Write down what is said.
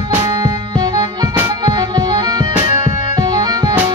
(no speech)